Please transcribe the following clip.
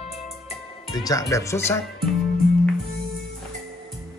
Tình trạng đẹp xuất sắc.